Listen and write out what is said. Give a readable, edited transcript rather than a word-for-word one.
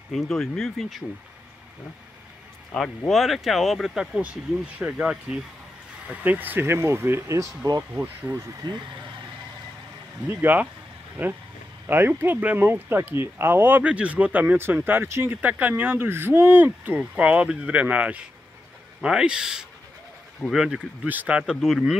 Em 2021. Né? Agora que a obra está conseguindo chegar aqui, tem que se remover esse bloco rochoso aqui, ligar, né? Aí o problemão que está aqui, a obra de esgotamento sanitário tinha que estar caminhando junto com a obra de drenagem. Mas o governo do estado está dormindo.